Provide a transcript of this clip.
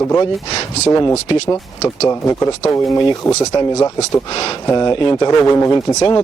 Добродій. В цілому успішно, тобто використовуємо їх у системі захисту і інтегровуємо в інтенсивну.